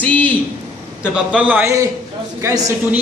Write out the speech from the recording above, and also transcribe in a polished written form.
C تبقى تطلع إيه؟ كالسيتونين.